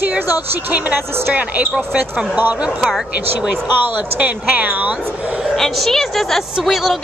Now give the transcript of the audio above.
2 years old. She came in as a stray on April 5th from Baldwin Park, and she weighs all of 10 pounds. And she is just a sweet little